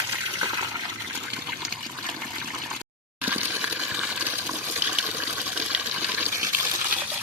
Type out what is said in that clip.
(no speech)